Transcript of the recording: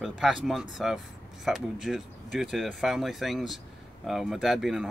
For the past month, I've, due to family things, my dad being in